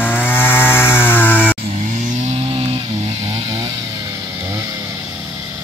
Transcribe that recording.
(no speech)